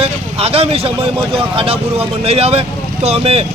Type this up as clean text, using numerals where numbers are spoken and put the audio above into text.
આગામી સમયમાં જો આ ખાડા પૂરવામાં નહીં આવે તો અમે